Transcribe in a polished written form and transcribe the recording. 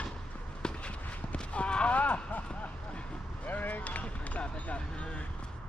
Ah! Eric. Nice shot, nice shot.